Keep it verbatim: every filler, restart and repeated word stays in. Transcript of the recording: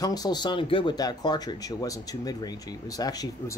Tung-Sol sounded good with that cartridge. It wasn't too mid-rangey. It was actually, it was.